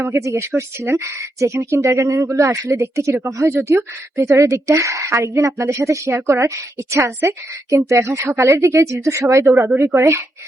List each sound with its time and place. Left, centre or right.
0.0 s a woman's voice: right
3.5 s a woman's voice: right
4.3 s a woman's voice: right